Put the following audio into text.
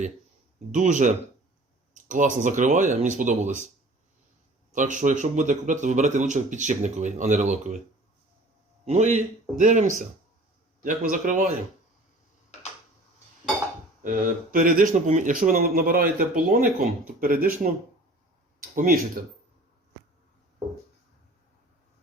Дуже класно закриває, мені сподобалось. Так що, якщо будете купляти, то вибирайте лучше підшипниковий, а не релоковий. Ну і дивимося, як ми закриваємо. Періодично, якщо ви набираєте полоником, то періодично помішуйте.